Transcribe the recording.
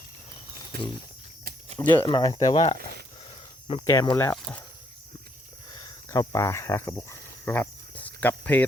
เยอะหน่อยแต่ว่า มันแก่หมดแล้ว เข้าป่าหากระบุกนะครับ กับเพจ